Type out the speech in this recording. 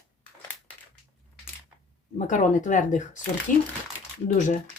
Макарони твердих сортів дуже.